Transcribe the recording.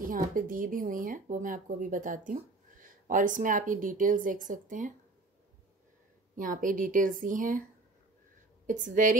यहाँ पे दी भी हुई हैं, वो मैं आपको अभी बताती हूँ। और इसमें आप ये डिटेल्स देख सकते हैं, यहाँ पे डिटेल्स दी हैं। It's very